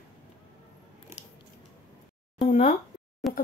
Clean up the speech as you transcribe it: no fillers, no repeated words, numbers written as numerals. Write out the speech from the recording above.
هنا.